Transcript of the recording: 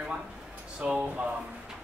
Everyone. So.